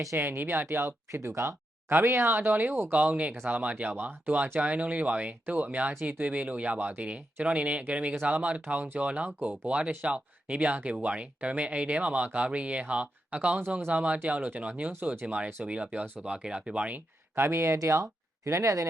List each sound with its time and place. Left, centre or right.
0.2 s speech: right
1.9 s speech: right
17.3 s speech: right
17.6 s speech: right